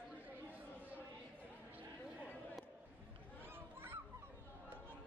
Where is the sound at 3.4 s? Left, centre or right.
Right.